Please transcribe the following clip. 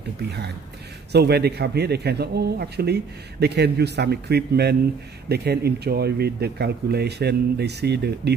The behind. So when they come here, they can say, oh, actually, they can use some equipment, they can enjoy with the calculation, they see the